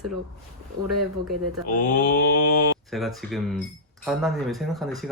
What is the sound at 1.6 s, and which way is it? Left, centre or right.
Mantra, left.